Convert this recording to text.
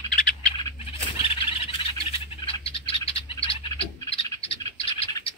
(no speech)